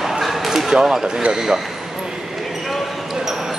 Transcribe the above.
接咗啊嘛，頭先個邊個？